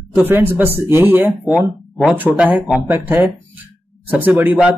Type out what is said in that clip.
तो फ्रेंड्स बस यही है, फोन बहुत छोटा है, कॉम्पैक्ट है। सबसे बड़ी बात।